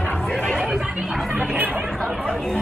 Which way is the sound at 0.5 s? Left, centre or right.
Centre.